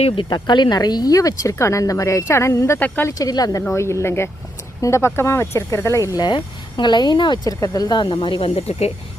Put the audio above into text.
இப்படி தக்காளி நிறைய வச்சுருக்கு. ஆனால் இந்த மாதிரி ஆயிடுச்சு. ஆனால் இந்த தக்காளி செடியில் அந்த நோய் இல்லைங்க. இந்த பக்கமாக வச்சுருக்கிறதுல இல்லை, அங்கே லைனாக வச்சுருக்கிறதுல தான் அந்த மாதிரி வந்துட்டுருக்கு.